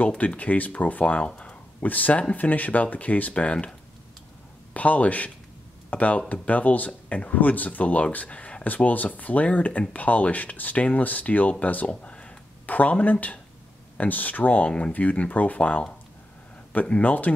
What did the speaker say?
Sculpted case profile with satin finish about the case band, polish about the bevels and hoods of the lugs, as well as a flared and polished stainless steel bezel, prominent and strong when viewed in profile, but melting.